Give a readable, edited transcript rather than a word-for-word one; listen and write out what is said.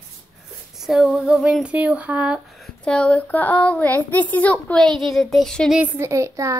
So we're going to have, so we've got all this. This is upgraded edition, isn't it, Dad?